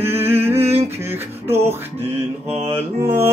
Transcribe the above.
Sing ich doch den Heiland.